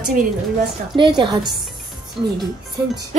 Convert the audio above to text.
ミリ伸びました。0.8ミリセンチ。